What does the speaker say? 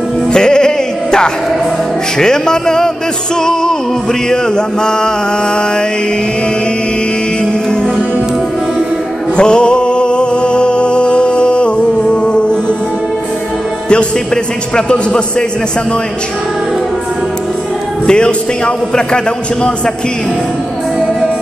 Eita! Shemanande subrialamai. Oh! Deus tem presente para todos vocês nessa noite. Deus tem algo para cada um de nós aqui.